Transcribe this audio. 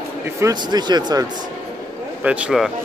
Wie fühlst du dich jetzt als Bachelor?